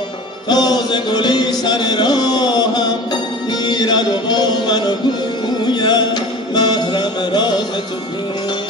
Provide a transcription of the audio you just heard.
تازه گلی سر راهم گیرد و با من و گوید محرم راز تو.